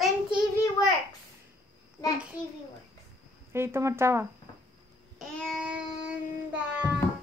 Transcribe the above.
When TV works. That TV works. এই তোমার চাওয়া। And.